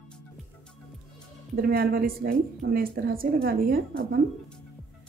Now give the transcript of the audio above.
दरमियान वाली सिलाई हमने इस तरह से लगा ली है। अब हम